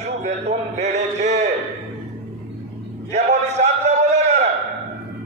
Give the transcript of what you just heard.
বেতন বেড়েছে। যেমন ইসাকরা বলে গেলেন।